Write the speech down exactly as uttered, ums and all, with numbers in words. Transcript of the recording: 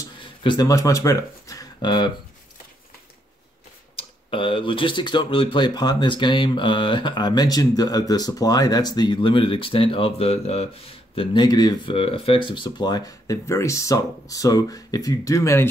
because they're much, much better. Uh, uh, logistics don't really play a part in this game. Uh, I mentioned the, uh, the supply. That's the limited extent of the, uh, the negative uh, effects of supply. They're very subtle. So if you do manage